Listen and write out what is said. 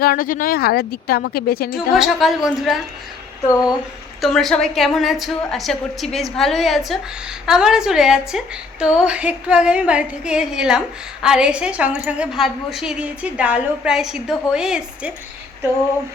কারণের জন্য ওই হাড়ের দিকটা আমাকে বেছে নিতে হয়। শুভ সকাল বন্ধুরা। তো তোমরা সবাই কেমন আছো? আশা করছি বেশ ভালোই আছো। আমারও চলে যাচ্ছে। তো একটু আগে আমি বাড়ি থেকে এলাম, আর এসে সঙ্গে সঙ্গে ভাত বসিয়ে দিয়েছি, ডালও প্রায় সিদ্ধ হয়ে এসছে। তো।